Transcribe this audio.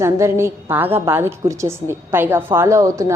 అందరినీ బాగా బాధకి గురిచేసింది. పైగా ఫాలో అవుతున్న.